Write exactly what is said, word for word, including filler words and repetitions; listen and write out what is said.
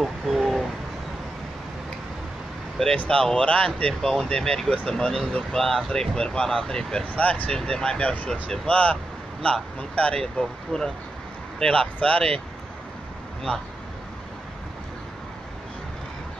Cu restaurante pe unde merg eu să mănânc după Andrei Pârvan, Andrei Versace, unde mai beau și eu ceva, na, mâncare, băutură, relaxare, na.